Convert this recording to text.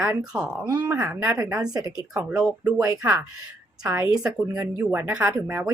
ด้านของมหาอำนาจทางด้านเศรษฐกิจของโลกด้วยค่ะ ใช้สกุลเงินหยวนนะคะ ถึงแม้ว่า